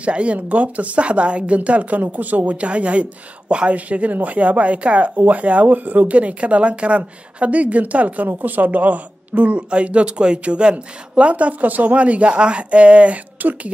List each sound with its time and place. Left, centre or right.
0.0 s speech: right
13.4 s speech: right